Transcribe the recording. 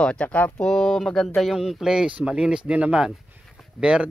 Tsaka po maganda yung place, malinis din naman. Verde.